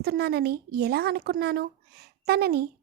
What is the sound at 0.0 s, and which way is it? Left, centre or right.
A woman's voice, right.